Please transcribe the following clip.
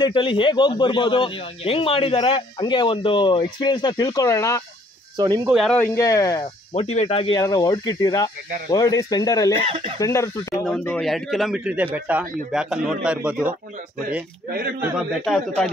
ಅಲ್ಲಿ ಹೇಗೆ ಹೋಗಿ ಬರ್ಬೋದು, ಹೆಂಗ್ ಮಾಡಿದ್ದಾರೆ, ಹಂಗೆ ಒಂದು ಎಕ್ಸ್ಪೀರಿಯನ್ಸ್ನ ತಿಳ್ಕೊಳ್ಳೋಣ. ಸೊ ನಿಮಗೂ ಯಾರು ಹಿಂಗೆ ಮೋಟಿವೇಟ್ ಆಗಿ ಯಾರು ಹೊರಡ್ಕಿಟ್ಟಿರಾ ಹೊರಡಿ ಸ್ಪ್ಲೆಂಡರಲ್ಲಿ ಸ್ಪ್ಲೆಂಡರ್. ಒಂದು 2 ಕಿಲೋಮೀಟರ್ ಇದೆ ಬೆಟ್ಟ, ನೀವು ಬ್ಯಾಕಲ್ಲಿ ನೋಡ್ತಾ ಇರ್ಬೋದು ನೋಡಿ. ಇವಾಗ ಬೆಟ್ಟ ಹತ್ತುತ್ತಾ.